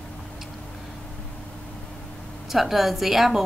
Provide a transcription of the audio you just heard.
Chọn dưới A4.